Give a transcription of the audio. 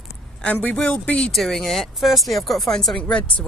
And we will be doing it. Firstly, I've got to find something red to